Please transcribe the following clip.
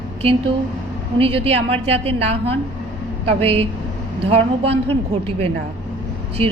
কিন্তু উনি যদি আমার জাতের না হন তবে ধর্মবন্ধন ঘটিবে না।